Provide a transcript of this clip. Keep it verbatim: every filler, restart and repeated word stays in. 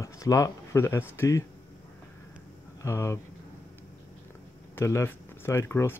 Slot for the S D. Uh, the left side grill